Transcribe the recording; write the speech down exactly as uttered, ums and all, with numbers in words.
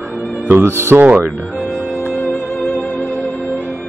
Though the sword.